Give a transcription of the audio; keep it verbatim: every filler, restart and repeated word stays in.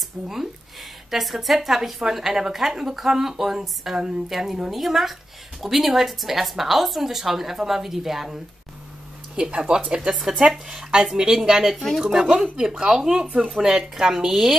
Buben. Das Rezept habe ich von einer Bekannten bekommen und ähm, wir haben die noch nie gemacht. Probieren die heute zum ersten Mal aus und wir schauen einfach mal, wie die werden. Hier per WhatsApp das Rezept. Also wir reden gar nicht viel drum herum. Wir brauchen fünfhundert Gramm Mehl.